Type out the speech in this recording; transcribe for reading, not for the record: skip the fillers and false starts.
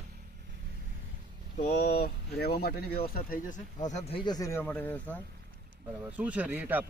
તો રહેવા માટેની વ્યવસ્થા થઈ જશે? હા સાહેબ, થઈ જશે રહેવા માટે વ્યવસ્થા. બરાબર. શું છે રેટ?